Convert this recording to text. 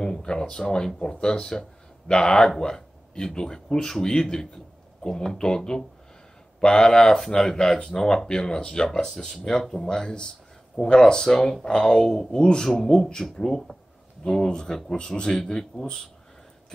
Com relação à importância da água e do recurso hídrico como um todo para a finalidade não apenas de abastecimento, mas com relação ao uso múltiplo dos recursos hídricos.